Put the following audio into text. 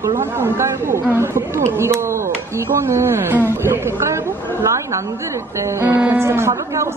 이걸로 한 톤 깔고 보통 이거는 이렇게 깔고 라인 안 그릴 때 그냥 진짜 가볍게 하고.